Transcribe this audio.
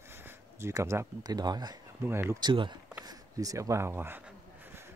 Duy cảm giác cũng thấy đói rồi. Lúc này lúc trưa, Duy sẽ vào.